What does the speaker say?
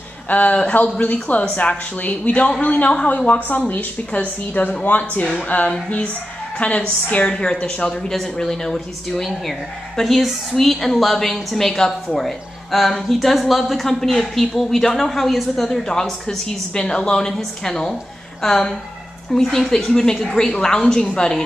Held really close, actually. We don't really know how he walks on leash because he doesn't want to. He's kind of scared here at the shelter. He doesn't really know what he's doing here. But he is sweet and loving to make up for it. He does love the company of people. We don't know how he is with other dogs because he's been alone in his kennel. We think that he would make a great lounging buddy.